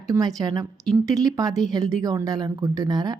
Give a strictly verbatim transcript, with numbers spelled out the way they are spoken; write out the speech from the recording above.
To my channel. ఇంటిల్లి పాది హెల్తీగా ఉండాలనుకుంటున్నారా?